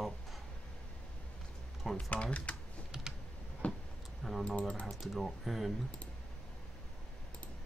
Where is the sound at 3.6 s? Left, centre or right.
Left.